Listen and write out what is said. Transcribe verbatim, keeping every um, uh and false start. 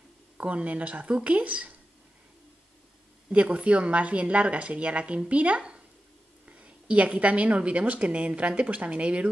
Con los azukis. De cocción más bien larga sería la kinpira. Y aquí también no olvidemos que en el entrante pues también hay verduras.